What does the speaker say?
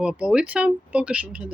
Полиця поки що виглядає.